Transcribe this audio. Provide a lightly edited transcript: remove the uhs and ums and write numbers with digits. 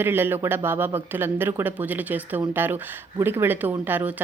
ఇళ్లలో కూడా బాబా భక్తులందరూ కూడా పూజలు చేస్తూ ఉంటారు, గుడికి వెళుతూ ఉంటారు.